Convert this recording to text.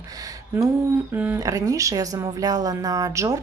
Ну, раніше я замовляла на.